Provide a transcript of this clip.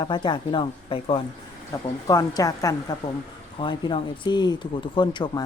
พาจากพี่น้องไปก่อนครับผมก่อนจากกันครับผมขอให้พี่น้อง FC ทุกผู้ทุกคนโชคมา